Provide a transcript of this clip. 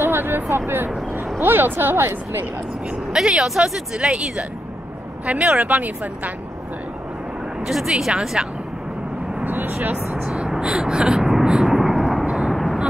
的话就会方便，不过有车的话也是累了。而且有车是只累一人，还没有人帮你分担。对，你就是自己想想，就是需要司机。